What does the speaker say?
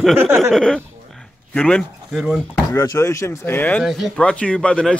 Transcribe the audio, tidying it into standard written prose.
Good one. Good one. Congratulations. And Thank you. Brought to you by the Knife.